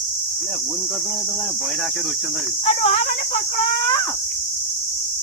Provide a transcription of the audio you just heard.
એટલે ગુણ કરતો હોય તો ભય નાખે રોજ. આ ડોહા, મને પકડો.